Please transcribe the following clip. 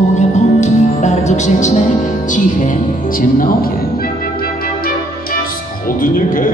Japonki bardzo grzeczne, ciche, ciemnookie. Wschodnie.